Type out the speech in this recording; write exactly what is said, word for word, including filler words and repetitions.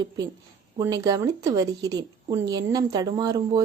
இருப்பேன். உன்னை கவனித்து வருகிறேன். உன் எண்ணம் தடுமாறும்.